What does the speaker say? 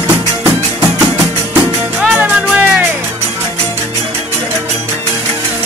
¡Ole, Manuel!